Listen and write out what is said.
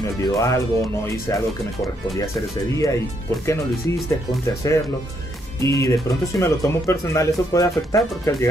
Me olvidó algo, no hice algo que me correspondía hacer ese día y ¿por qué no lo hiciste? Ponte a hacerlo. Y de pronto si me lo tomo personal eso puede afectar porque al llegar